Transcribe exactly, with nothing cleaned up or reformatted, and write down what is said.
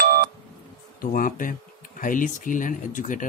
तो वहाँ पे highly skill and educated.